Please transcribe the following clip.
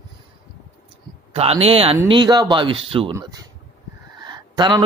తానే అన్నీగా భావిస్తూ ఉన్నది. తనను.